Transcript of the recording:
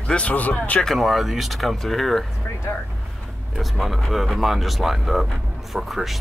This was a chicken wire that used to come through here. It's pretty dark. Yes, mine just lightened up for